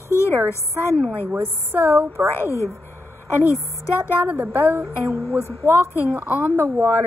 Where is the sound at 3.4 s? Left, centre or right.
Right.